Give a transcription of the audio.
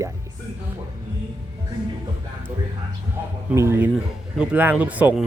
ซึ่งทั้งหมดนี้ขึ้นอยู่กับการบริหารของอบต มีรูปร่างรูปทรง